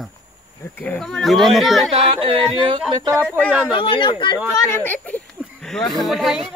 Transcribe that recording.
¿Qué? Y vos no me estaba apoyando a mí. Los calzones metí.